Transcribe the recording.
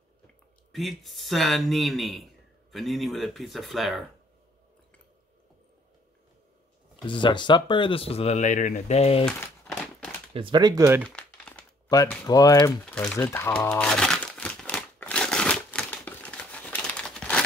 Pizzanini. Panini with a pizza flair. This is our supper. This was a little later in the day. It's very good, but boy, was it hard.